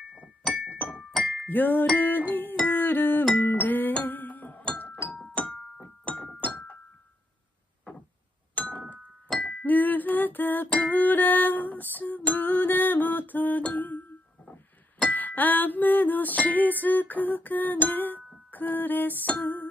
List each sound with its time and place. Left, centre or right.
0.8 s music: left
5.3 s keyboard: left
6.0 s music: centre
8.5 s a sound: left
9.3 s music: centre
9.7 s music: left
15.0 s music: left